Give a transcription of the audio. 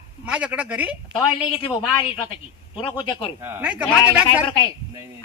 माझ्याकडे घरी? तो नाही घेतली भाऊ, मारी स्वतःची, तू नको ते करू. हा. नाही का, माझ्या बॅग काय बरं काय? नाही.